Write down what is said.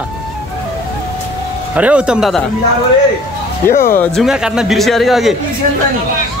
अरे उत्तम दादा, यो जुङ्गा काट्न बिर्स्यो अरे अघि।